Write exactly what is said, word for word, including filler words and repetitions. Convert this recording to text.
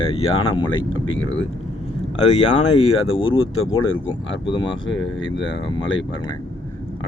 யானைமலை அப்படிங்கிறது. அது யானை அந்த உருவத்தை போல் இருக்கும். அற்புதமாக இந்த மலை பாருங்களேன்.